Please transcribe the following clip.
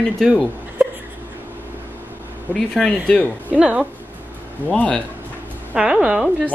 To do? What are you trying to do? You know. What? I don't know. Just.